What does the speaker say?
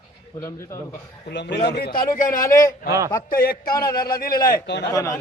फुलंब्री तालुक्याने आले, फक्त 51,000ला दिलेला आहे.